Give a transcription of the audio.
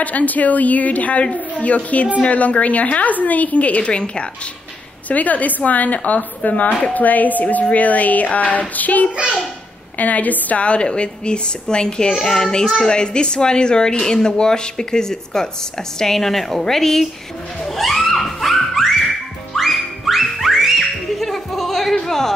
Until you have your kids no longer in your house, and then you can get your dream couch. So we got this one off the marketplace. It was really cheap, and I just styled it with this blanket and these pillows. This one is already in the wash because it's got a stain on it already. You're gonna fall over.